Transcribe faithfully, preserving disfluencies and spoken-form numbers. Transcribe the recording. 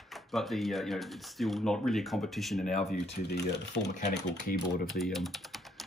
But the uh, you know, it's still not really a competition in our view to the, uh, the full mechanical keyboard of the um,